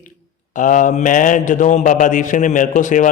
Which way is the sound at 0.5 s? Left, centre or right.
Left.